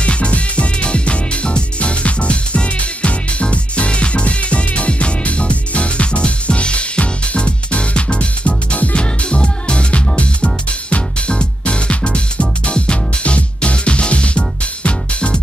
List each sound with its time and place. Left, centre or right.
0.0 s music: left